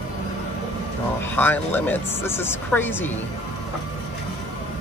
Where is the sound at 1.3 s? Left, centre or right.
Centre.